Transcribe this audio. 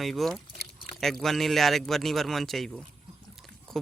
হইব, একবার নিলে আরেকবার নিবার মন চাইব। খুব।